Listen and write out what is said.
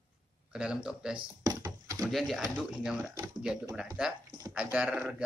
Ke dalam toples. Kemudian diaduk hingga diaduk merata agar.